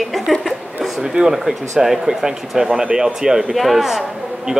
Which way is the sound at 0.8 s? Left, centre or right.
Centre.